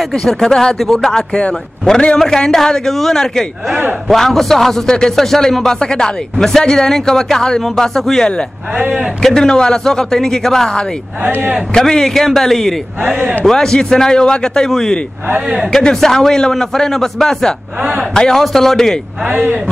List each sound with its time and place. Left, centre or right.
0.2 s a man's voice: centre
0.7 s a man's voice: centre
5.7 s a man's voice: centre
13.0 s a man's voice: right
13.5 s a man's voice: centre
19.3 s a man's voice: right